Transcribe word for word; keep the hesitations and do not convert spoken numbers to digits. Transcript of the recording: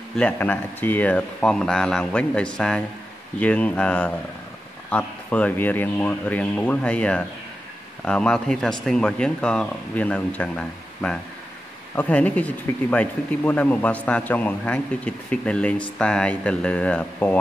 លក្ខណៈជាធម្មតាឡើងវិញដោយសារយើងអត់ធ្វើឲ្យវារាងរាងមូលហើយ multitasking របស់យើងក៏វានៅអញ្ចឹងដែរបាទ។ OK នេះគឺជា tweak ទីបី។ Tweak ទីបួនដែល Mobile Star ចង់បង្ហាញគឺជា tweak ដែលលេង style ទៅលើពណ៌។